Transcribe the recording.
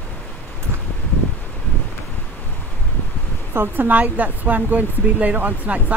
So tonight, that's where I'm going to be later on tonight. So